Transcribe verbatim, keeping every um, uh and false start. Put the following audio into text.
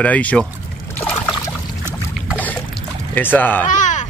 Doradillo. Esa.